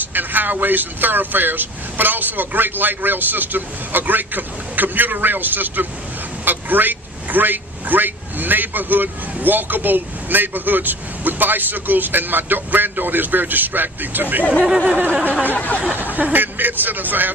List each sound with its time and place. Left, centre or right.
0.1 s a man's voice: right
14.5 s speech: centre
15.5 s speech: left
16.2 s a man's voice: right